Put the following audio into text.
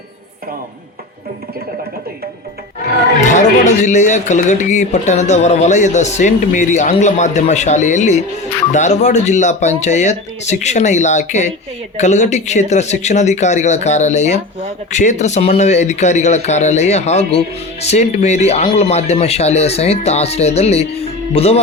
ಧಾರವಾಡ ಜಿಲ್ಲೆಯ ಕಲಘಟಗಿ ಪಟ್ಟಣದ ಹೊರವಲಯದ ಸೇಂಟ್ ಮೇರಿ ಆಂಗ್ಲ ಮಾಧ್ಯಮ ಶಾಲೆಯಲ್ಲಿ ಧಾರವಾಡ ಜಿಲ್ಲಾ ಪಂಚಾಯತ್ ಶಿಕ್ಷಣ ಇಲಾಖೆ, ಕಲಘಟಗಿ ಕ್ಷೇತ್ರ ಶಿಕ್ಷಣಾಧಿಕಾರಿಗಳ ಕಾರ್ಯಾಲಯ, ಕ್ಷೇತ್ರ ಸಮನ್ವಯ ಅಧಿಕಾರಿಗಳ ಕಾರ್ಯಾಲಯ ಹಾಗೂ ಸೇಂಟ್ ಮೇರಿ ಆಂಗ್ಲ ಮಾಧ್ಯಮ ಶಾಲೆಯ ಸಂಯುಕ್ತ ಆಶ್ರಯದಲ್ಲಿ ಬುಧವಾರ.